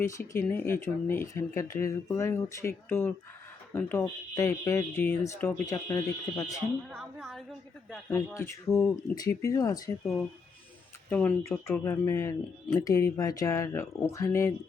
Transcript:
বেশি কিনে, এই জন্যে এখানকার ড্রেসগুলাই হচ্ছে একটু টপ টাইপের জিন্স টপ, এটা আপনারা দেখতে পাচ্ছেন। কিছু থ্রি পিসও আছে। তো যেমন চট্টগ্রামের টেরি বাজার, ওখানে।